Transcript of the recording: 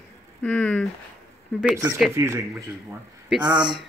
A bit So it's confusing, which is one.